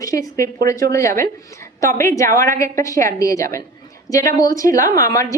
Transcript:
Script করে চলে যাবেন, তবে যাওয়ার আগে একটা শেয়ার দিয়ে যাবেন। যেটা বলছিলাম, আমার।